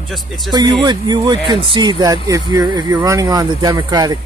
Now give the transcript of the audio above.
It's just But you would concede that if you're running on the Democratic